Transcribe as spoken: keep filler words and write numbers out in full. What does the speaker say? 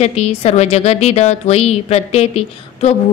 सर्वजगदिदं त्वयि प्रत्येति। त्वभू।